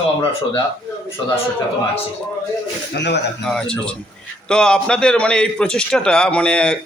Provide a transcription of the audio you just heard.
আমরা সদা সদা সচেতন আছি। ধন্যবাদ আপনাকে। আচ্ছা। তো আপনাদের মানে এই প্রচেষ্টাটা মানে